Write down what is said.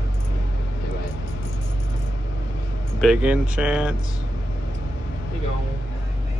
Big in chance. He gone.